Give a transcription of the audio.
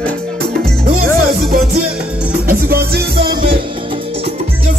Asubɔnten, asubɔnten bɛn.